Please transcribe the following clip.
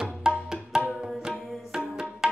Buddhism.